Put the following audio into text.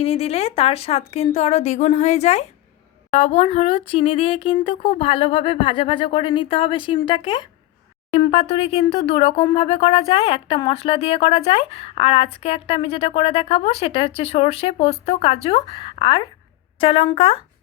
চিনি দিলে তার স্বাদ কিন্তু আরও দ্বিগুণ হয়ে যায়। লবণ, হলুদ, চিনি দিয়ে কিন্তু খুব ভালোভাবে ভাজা ভাজা করে নিতে হবে শিমটাকে। শিম পাতুরি কিন্তু দুরকমভাবে করা যায়, একটা মশলা দিয়ে করা যায়, আর আজকে একটা আমি যেটা করে দেখাবো সেটা হচ্ছে সর্ষে, পোস্ত, কাজু আর কাঁচা লঙ্কা।